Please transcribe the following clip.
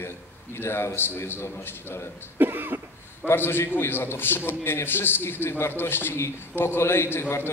Ideały, swoje zdolności, talenty. Bardzo dziękuję za to przypomnienie wszystkich tych wartości i po kolei tych wartości.